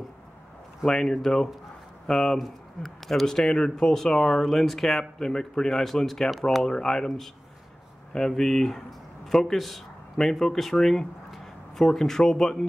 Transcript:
Lanyard though. Have a standard Pulsar lens cap. They make a pretty nice lens cap for all their items. Have the focus, main focus ring, 4 control buttons.